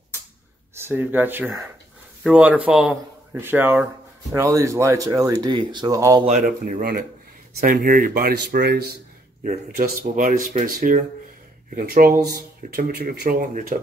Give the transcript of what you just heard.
So you've got your waterfall, your shower, and all these lights are LED, so they'll all light up when you run it. Same here, your body sprays, your adjustable body sprays here, your controls, your temperature control, and your tub.